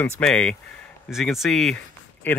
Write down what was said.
Since May, as you can see, it